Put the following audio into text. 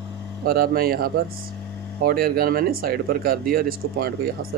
और अब मैं यहाँ पर hot air gun मैंने साइड पर कर दिया और इसको पॉइंट को यहाँ से।